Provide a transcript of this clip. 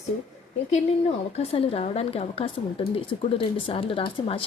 ఇంకెన్నెన్నో అవకాశాలు రావడానికి అవకాశం ఉంటుంది. శుక్రుడు 2 సార్లు రాశి మార్చి.